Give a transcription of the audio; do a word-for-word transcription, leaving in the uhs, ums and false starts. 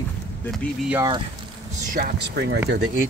The B B R shock spring right there, the eight.